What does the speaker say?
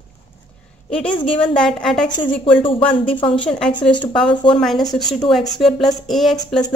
It is given that at x is equal to 1, the function x raised to power 4 minus 62x square plus ax plus